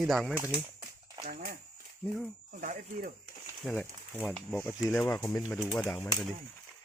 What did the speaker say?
นี่ด่างไหมวันนี้ ดังไหม ไม่รู้ ต้องถาม FC ดู นั่นแหละผมว่าบอก FC แล้วว่าคอมเมนต์มาดูว่าด่างไหมวันนี้